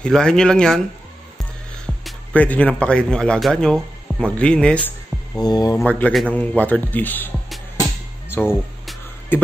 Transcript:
Hilahin nyo lang yan. Pwede nyo nang pakainin yung alaga nyo, maglinis, o maglagay ng water dish. So,